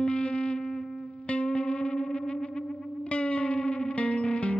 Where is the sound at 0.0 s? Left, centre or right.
Left.